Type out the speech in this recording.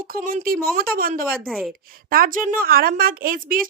মুখ্যমন্ত্রী মমতা বন্দ্যোপাধ্যায়ের। তার জন্য আরামবাগ এসবিএস।